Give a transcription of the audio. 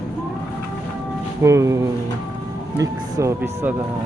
믹서 비싸다.